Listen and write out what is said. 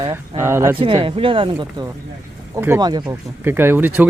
아, 나 아침에 진짜. 훈련하는 것도 꼼꼼하게 보고. 그러니까 우리 조.